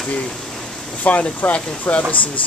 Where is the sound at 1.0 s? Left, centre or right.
Left.